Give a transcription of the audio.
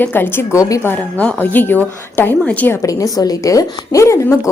கழிச்சு கோபி வராங்க. ஐயோ டைம் ஆச்சு அப்படின்னு சொல்லிட்டு நேரா நம்ம.